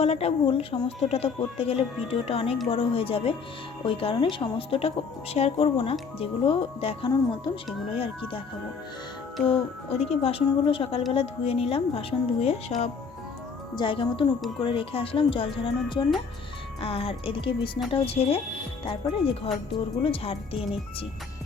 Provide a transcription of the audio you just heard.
বলাটা ভুল, সমস্তটা তো করতে গেলে ভিডিওটা অনেক বড় হয়ে যাবে, ওই কারণে সমস্তটা শেয়ার করব না, যেগুলো দেখানোর মতন সেগুলোই আর কি দেখাবো। তো ওদিকে বাসনগুলো সকালবেলা ধুয়ে নিলাম, বাসন ধুয়ে সব জায়গা মতন উপর করে রেখে আসলাম জল ঝরানোর জন্য। আর এদিকে বিছনাটাও ঝেড়ে তারপরে যে ঘর দৌড়গুলো ঝাড় দিয়ে নিচ্ছি।